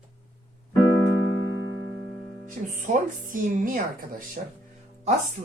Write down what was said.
Şimdi sol, si, mi arkadaşlar. Aslında